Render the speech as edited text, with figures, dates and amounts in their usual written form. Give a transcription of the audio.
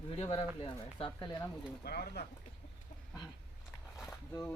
Video बराबर लेना भाई, साथ का लेना मुझे। जो।